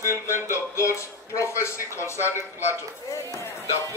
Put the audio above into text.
Fulfillment of God's prophecy concerning Plateau. The